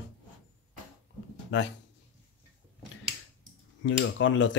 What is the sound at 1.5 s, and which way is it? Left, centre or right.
Speech, left.